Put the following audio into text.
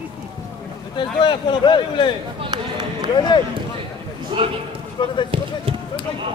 Sunteți doi acolo, pariule! Scoate-te, scoate-te!